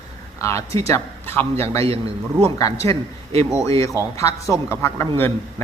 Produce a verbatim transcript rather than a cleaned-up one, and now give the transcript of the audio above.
อ่าที่จะทำอย่างใดอย่างหนึ่งร่วมกัน เช่น เอ็ม โอ เอ ของพรรคส้มกับพรรคน้ำเงิน